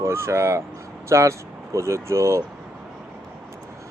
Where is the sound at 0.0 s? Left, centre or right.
Right.